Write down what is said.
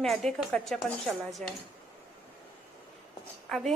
मैदे का कच्चापन चला जाए। अभी।